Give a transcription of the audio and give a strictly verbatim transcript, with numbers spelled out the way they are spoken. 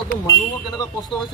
মানুহৰ কেনেকুৱা কষ্ট হৈছে।